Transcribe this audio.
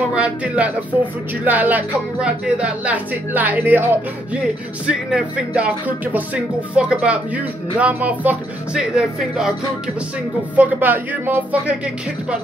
Around here like the 4th of July, like coming right there, that light it, lighting it up. Yeah, sitting there think that I could give a single fuck about you. Nah, motherfucker. Sitting there think that I could give a single fuck about you, motherfucker. Get kicked about.